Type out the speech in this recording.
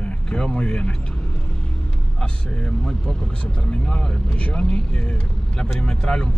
Quedó muy bien esto. Hace muy poco que se terminó el Belloni. La perimetral un